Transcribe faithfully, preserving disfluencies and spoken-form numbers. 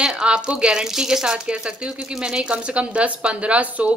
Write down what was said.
आपको गारंटी के साथ कह सकती हूँ, क्योंकि मैंने कम से कम दस पंद्रह सौ।